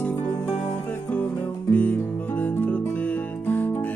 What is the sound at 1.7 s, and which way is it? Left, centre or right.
Music, left.